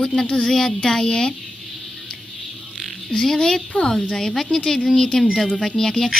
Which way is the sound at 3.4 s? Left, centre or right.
Left.